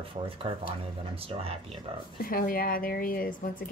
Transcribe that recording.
Fourth Carvanha that I'm still happy about. Oh yeah, there he is once again.